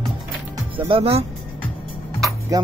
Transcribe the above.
סבבה? גם.